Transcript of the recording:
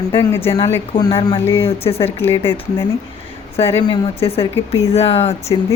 అంటే ఇంక జనాలు ఎక్కువ ఉన్నారు, మళ్ళీ వచ్చేసరికి లేట్ అవుతుందని. సరే మేము వచ్చేసరికి పిజ్జా వచ్చింది.